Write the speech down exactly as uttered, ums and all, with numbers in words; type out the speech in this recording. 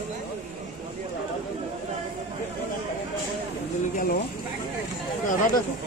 জলকীয়া লওঁ।